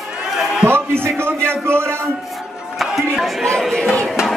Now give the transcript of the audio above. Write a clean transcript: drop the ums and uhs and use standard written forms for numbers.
Pochi secondi ancora. Finito.